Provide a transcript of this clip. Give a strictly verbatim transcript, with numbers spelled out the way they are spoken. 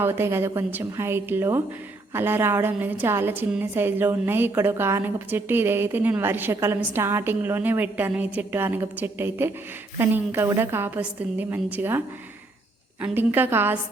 అవుతాయి కదా కొంచెం హైట్లో, అలా రావడం లేదు. చాలా చిన్న సైజులో ఉన్నాయి. ఇక్కడ ఒక ఆనగపు చెట్టు, ఇదైతే నేను వర్షాకాలం స్టార్టింగ్లోనే పెట్టాను ఈ చెట్టు, ఆనగపు చెట్టు అయితే. కానీ ఇంకా కూడా కాపు వస్తుంది మంచిగా, అంటే ఇంకా కాస్.